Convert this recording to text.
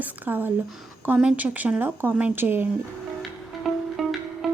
కావాలో కామెంట్ సెక్షన్లో కామెంట్ చేయండి.